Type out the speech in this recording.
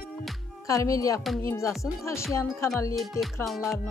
Karamel Yapım imzasını taşıyan Kanal 7 ekranlarının.